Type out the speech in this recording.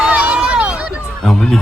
เอาไม่มี